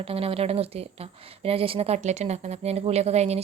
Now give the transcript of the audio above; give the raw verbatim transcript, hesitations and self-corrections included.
അങ്ങനെ അവരവിടെ നിർത്തി കേട്ടോ. പിന്നെ വിചാരിച്ചു കട്ട്ലറ്റ് ഉണ്ടാക്കുന്നത്. അപ്പോൾ ഞാൻ കുളിയൊക്കെ കഴിഞ്ഞതിന്.